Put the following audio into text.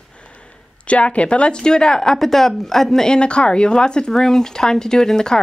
jacket. But let's do it up in the car. You have lots of room, time to do it in the car.